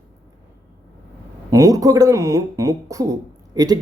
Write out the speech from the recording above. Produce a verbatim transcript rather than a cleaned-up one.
মূর্খ গ্রেটার মুখ্যু, এটা।